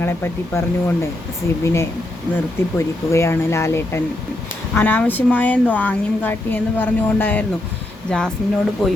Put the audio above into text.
പറ്റി പറഞ്ഞുകൊണ്ട് സിബിനെ നിർത്തിപ്പൊരിക്കുകയാണ് ലാലേട്ടൻ. അനാവശ്യമായ എന്തോ ആംഗ്യം കാട്ടി എന്ന് പറഞ്ഞുകൊണ്ടായിരുന്നു ജാസ്മിനോട് പോയി.